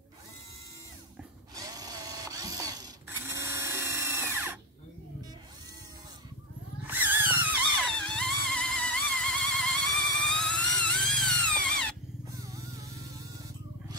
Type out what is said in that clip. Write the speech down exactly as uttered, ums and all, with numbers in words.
(no speech)